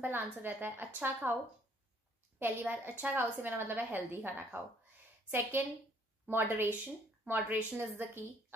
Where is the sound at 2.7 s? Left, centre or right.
Right.